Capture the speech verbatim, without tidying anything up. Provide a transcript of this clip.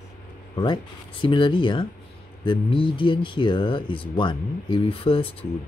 Alright, similarly, uh, the median here is one. It refers to